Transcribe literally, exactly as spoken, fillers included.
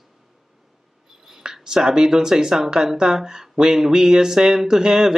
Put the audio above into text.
Sabi doon sa isang kanta, when we ascend to heaven,